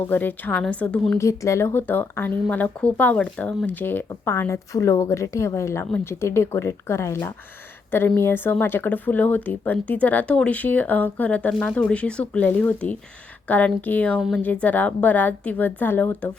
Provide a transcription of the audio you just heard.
वगैरे छान असं धुवून घेतलेलं होतं आणि मला खूप आवडतं म्हणजे पाण्यात फुलं वगैरे ठेवायला, म्हणजे ते डेकोरेट करायला. तर मी असं माझ्याकडं फुलं होती, पण ती जरा थोडीशी खरं तर ना थोडीशी सुकलेली होती, कारण की म्हणजे जरा बराच दिवस झालं होतं.